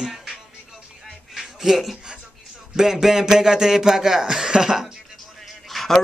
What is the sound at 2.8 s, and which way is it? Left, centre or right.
Speech, centre.